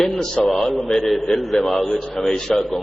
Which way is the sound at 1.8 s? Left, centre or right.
Left.